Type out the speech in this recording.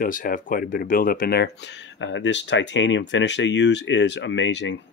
Does have quite a bit of buildup in there. This titanium finish they use is amazing.